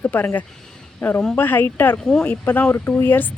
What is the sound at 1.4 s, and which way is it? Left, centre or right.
Speech, left.